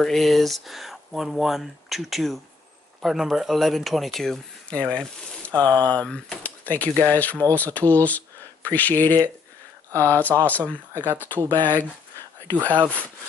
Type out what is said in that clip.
Is 1122, part number 1122. Anyway, thank you guys from Olsa Tools. Appreciate it. It's awesome. I got the tool bag. I do have.